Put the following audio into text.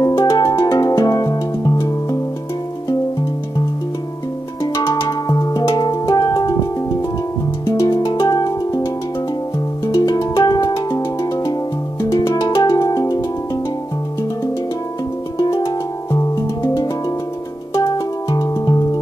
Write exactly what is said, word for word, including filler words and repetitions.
(no speech)